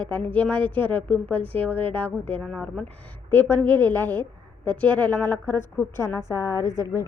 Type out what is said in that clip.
आणि जे माझ्या चेहऱ्यावर पिंपल्सचे वगैरे डाग होते ना नॉर्मल, ते पण गेलेले आहेत. तर चेहऱ्याला मला खरंच खूप छान असा रिझल्ट भेटला.